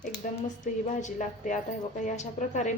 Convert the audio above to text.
एकदम मस्त ही भाजी लागते. आता हे बघा, अशा प्रकारे.